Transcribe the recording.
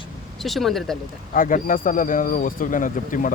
ಶಿಶು ಮಂದಿರದಲ್ಲಿದೆ. ಆ ಘಟನಾ ಸ್ಥಳದಲ್ಲಿ ಏನಾದರೂ ವಸ್ತುಗಳನ್ನ ಜಪ್ತಿ ಮಾಡೋ.